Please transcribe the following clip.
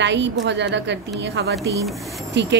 बहुत ज़्यादा करती हैं ख़वातीन, ठीक है।